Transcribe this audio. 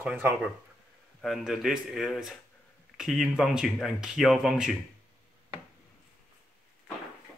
Coin cover, and this is key in function and key out function.